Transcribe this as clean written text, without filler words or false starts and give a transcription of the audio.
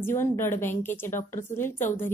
नवजीवन blood बँकेचे doctor Sunil Chaudhari.